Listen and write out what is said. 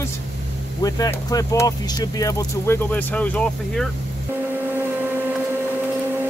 With that clip off, you should be able to wiggle this hose off of here.